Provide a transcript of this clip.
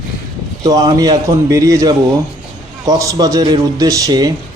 তো আমি এখন বেরিয়ে যাব কক্সবাজারের উদ্দেশ্যে।